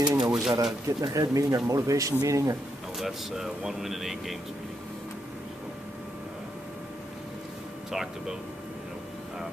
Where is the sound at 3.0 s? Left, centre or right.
Centre.